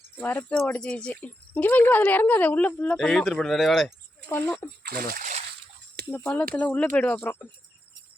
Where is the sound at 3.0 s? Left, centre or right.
Centre.